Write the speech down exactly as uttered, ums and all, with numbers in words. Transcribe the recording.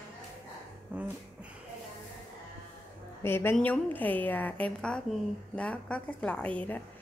Ừ. Về bánh nhúng thì em có đó, có các loại gì đó.